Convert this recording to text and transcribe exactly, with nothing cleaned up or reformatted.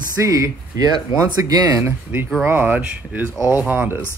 See, yet once again, the garage is all Hondas.